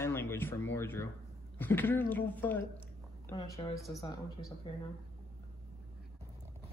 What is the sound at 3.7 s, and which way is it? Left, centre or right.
Speech, centre.